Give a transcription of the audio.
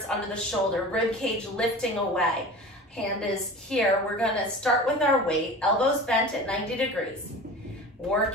Under the shoulder, rib cage lifting away. Hand is here. We're gonna start with our weight, elbows bent at 90 degrees. Work.